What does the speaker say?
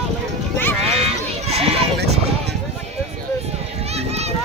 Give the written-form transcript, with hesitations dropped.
See y'all next week. Thank you.